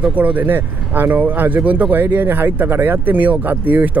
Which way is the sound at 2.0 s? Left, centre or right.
Right.